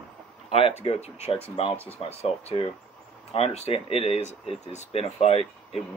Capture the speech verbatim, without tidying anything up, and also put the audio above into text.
I have to go through checks and balances myself too. I understand it is, it has been a fight. It